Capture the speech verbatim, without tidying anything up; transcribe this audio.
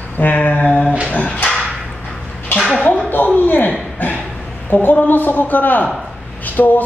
えー、ここ本当にね、心の底から人を。